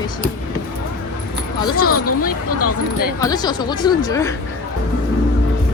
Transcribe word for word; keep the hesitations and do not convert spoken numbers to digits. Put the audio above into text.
아저씨가 너무 이쁘다, 근데. 아저씨가 적어주는 줄.